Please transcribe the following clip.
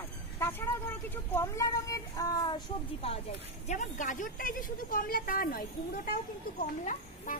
তাছাড়াও ধরো কিছু কমলা রঙের সবজি পাওয়া যায়, যেমন গাজরটাই যে শুধু কমলা তা নয়, কুমড়োটাও কিন্তু কমলা।